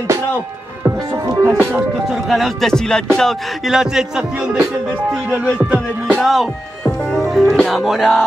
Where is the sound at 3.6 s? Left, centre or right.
Centre.